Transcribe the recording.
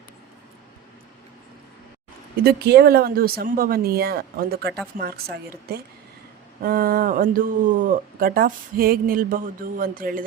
ಇದು ಕೇವಲ ಒಂದು ಸಂಭವನೀಯ ಒಂದು cut off marks ಆಗಿರುತ್ತೆ. ಒಂದು ಕಟ್ ಆಫ್ ಹೇಗೆ ನಿಲ್ಲಬಹುದು ಅಂತ ಹೇಳಿದರೆ.